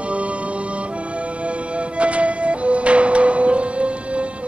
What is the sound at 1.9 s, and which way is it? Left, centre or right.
Music, right.